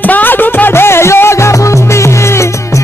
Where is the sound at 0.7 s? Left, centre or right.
Left.